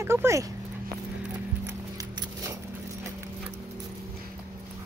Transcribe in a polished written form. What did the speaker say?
Go play.